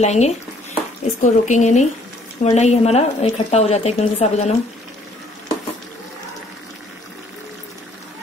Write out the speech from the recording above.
चलाएंगे, इसको रोकेंगे नहीं, वरना ये हमारा इकट्ठा हो जाता है एकदम से साबूदाना।